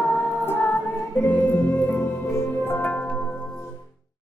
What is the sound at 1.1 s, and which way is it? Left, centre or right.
Music, left.